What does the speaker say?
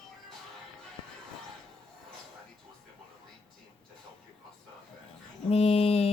มี